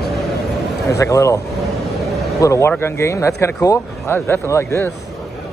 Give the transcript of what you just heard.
There's like a little water gun game. That's kind of cool. I definitely like this.